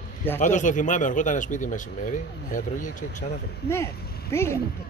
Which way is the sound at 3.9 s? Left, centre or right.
Left.